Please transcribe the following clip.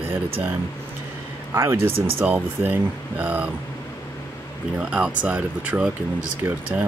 Ahead of time. I would just install the thing, you know, outside of the truck and then just go to town.